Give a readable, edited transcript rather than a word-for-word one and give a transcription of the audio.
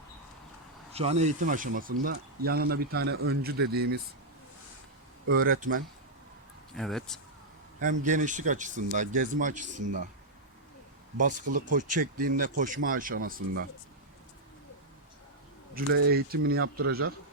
Şu an eğitim aşamasında, yanına bir tane öncü dediğimiz öğretmen. Evet. Hem genişlik açısında, gezme açısında, baskılı koş çektiğinde koşma aşamasında Cüle eğitimini yaptıracak.